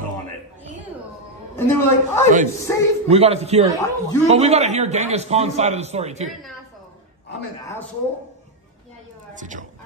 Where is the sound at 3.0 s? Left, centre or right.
Centre.